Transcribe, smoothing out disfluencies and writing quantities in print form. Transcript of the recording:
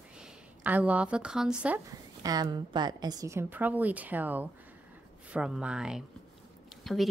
I love the concept, but as you can probably tell from my video.